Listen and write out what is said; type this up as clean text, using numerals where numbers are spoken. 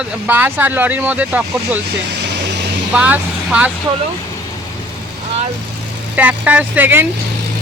বাস আর লরির মধ্যে টক্কর চলছে। বাস ফার্স্ট হলো আর ট্র্যাক্টর সেকেন্ড।